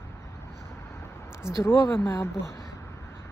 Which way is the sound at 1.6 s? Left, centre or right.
Left.